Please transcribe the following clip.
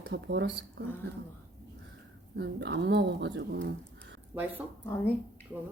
다 버렸을걸? 내가. 안 먹어가지고. 맛있어? 아니. 그거는?